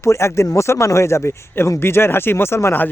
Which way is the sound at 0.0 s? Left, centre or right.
Left.